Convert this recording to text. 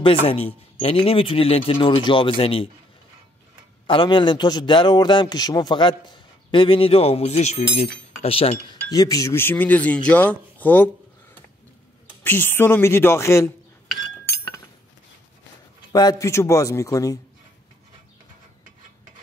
بزنی، یعنی نمی‌تونی لنت نو رو جا بزنی. الان من لنتاشو در آوردم که شما فقط ببینید و آموزش ببینید. قشنگ یه پیچگوشتی میندازی اینجا، خب پیستون رو می‌دی داخل، بعد پیچو باز می‌کنی.